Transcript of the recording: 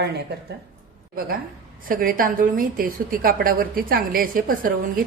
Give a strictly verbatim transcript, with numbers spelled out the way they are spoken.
वाळण्याकरता. बघा, सगळे तांदूळ मी ते सुती कापडावरती चांगले असे पसरवून घेतले.